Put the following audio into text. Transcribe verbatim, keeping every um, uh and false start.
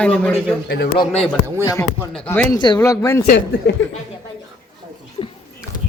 એટલે વ્લોગ નહીં બને. હું આમાં ફોન ને બનશે, વ્લોગ બનશે.